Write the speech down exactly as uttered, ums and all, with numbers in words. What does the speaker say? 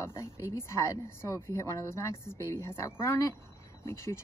The baby's head. So if you hit one of those maxes, baby has outgrown it. Make sure you